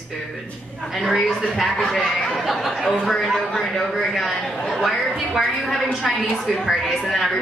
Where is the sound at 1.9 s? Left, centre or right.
Centre.